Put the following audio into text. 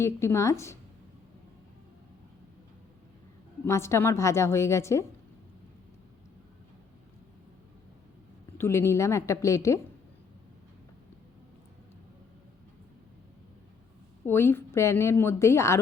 একটি মাছটা আমার ভাজা হয়ে গেছে, তুলে নিলাম একটা প্লেটে। ওই প্যানের মধ্যেই আরও।